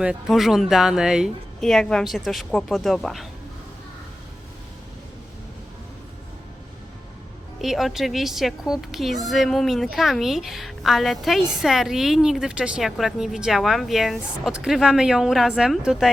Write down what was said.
Pożądanej. I jak Wam się to szkło podoba? I oczywiście kubki z muminkami, ale tej serii nigdy wcześniej akurat nie widziałam, więc odkrywamy ją razem. Tutaj